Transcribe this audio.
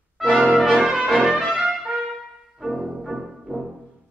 (no speech)